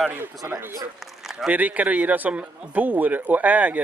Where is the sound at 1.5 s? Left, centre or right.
Centre.